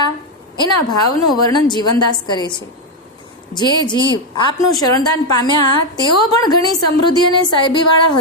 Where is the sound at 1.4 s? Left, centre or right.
Centre.